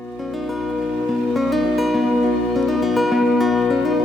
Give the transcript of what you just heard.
(no speech)